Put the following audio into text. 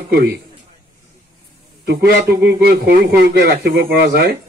কৰি টুকুৰা টুকুৰকৈ সৰু সৰুকৈ ৰাখিব পৰা যায়।